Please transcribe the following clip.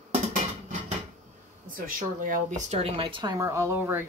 So shortly I will be starting my timer all over again.